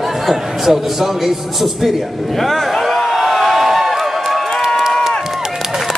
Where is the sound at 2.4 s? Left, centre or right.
Centre.